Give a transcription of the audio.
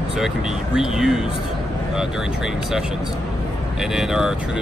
So it can be reused during training sessions. And then our